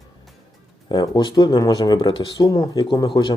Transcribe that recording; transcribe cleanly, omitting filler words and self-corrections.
Ось тут ми можемо вибрати суму, яку ми хочемо.